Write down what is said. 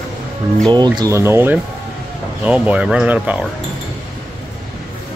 Loads of linoleum. Oh boy, I'm running out of power.